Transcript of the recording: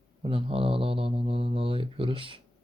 Buradan hala hala hala hala hala yapıyoruz.